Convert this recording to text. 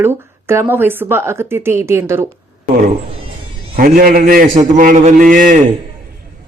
ಕ್ರಮ ವಹಿಸುವ ಅಗತ್ಯತೆ ಇದೆ ಎಂದರು. ಅವರು 12ನೇ ಶತಮಾನದಲ್ಲಿಯೇ.